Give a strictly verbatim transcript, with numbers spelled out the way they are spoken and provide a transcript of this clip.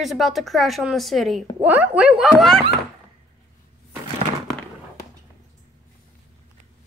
About to crash on the city. What? Wait, what, what?